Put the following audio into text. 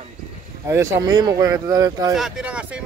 Ahí esa mismo que está. Tiran así.